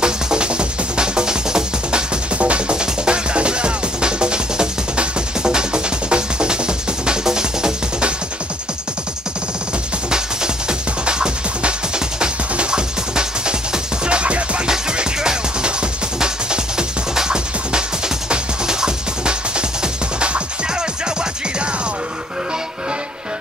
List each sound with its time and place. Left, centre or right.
0.0 s music: right
10.1 s music: centre
14.7 s music: centre